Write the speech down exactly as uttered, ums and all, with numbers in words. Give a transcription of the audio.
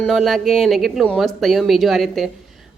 ન લાગે ને કેટલું મસ્ત યમી. જો આ રીતે.